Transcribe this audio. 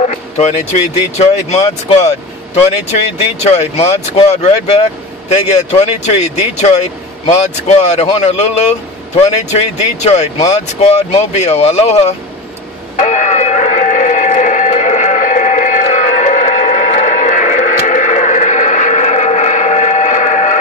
23 Detroit Mod Squad. 23 Detroit Mod Squad right back. Take it 23 Detroit Mod Squad Honolulu. 23 Detroit Mod Squad Mobile. Aloha.